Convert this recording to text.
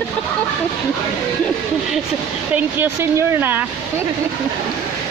Thank you, senior na.